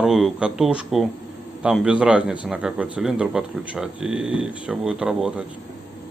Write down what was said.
Вторую катушку. Там без разницы, на какой цилиндр подключать, и все будет работать.